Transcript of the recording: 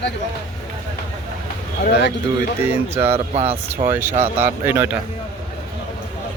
1 2 3 4 5 6 7 8, এই 9টা।